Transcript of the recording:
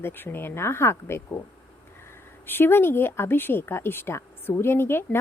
ಪ್ರದಕ್ಷಿಣೆಯನ್ನು ಹಾಕಬೇಕು. ಶಿವನಿಗೆ ಅಭಿಷೇಕ ಇಷ್ಟ, ಸೂರ್ಯನಿಗೆ.